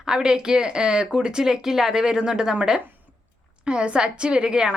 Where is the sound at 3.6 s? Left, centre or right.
Right.